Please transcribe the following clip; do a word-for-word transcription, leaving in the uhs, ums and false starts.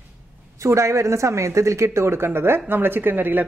ചൂടായി വരുന്ന സമയത്ത് ഇതിലേക്ക് ഇട്ട് കൊടുക്കേണ്ടത് നമ്മൾ ചിക്കൻ കറിയിലൊക്കെ